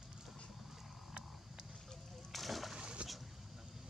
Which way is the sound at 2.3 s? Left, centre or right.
Centre.